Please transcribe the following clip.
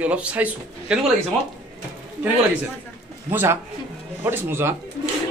অলপ চাইছোঁ। কেনেকুৱা লাগিছে মোক? কেনেকুৱা লাগিছে? মজা। What is মজা?